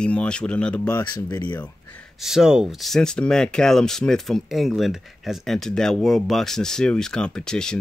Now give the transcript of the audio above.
Marsh with another boxing video. So, since the man Callum Smith from England has entered that World Boxing Series competition.